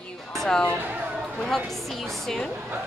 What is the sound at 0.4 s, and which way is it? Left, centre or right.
Speech, centre.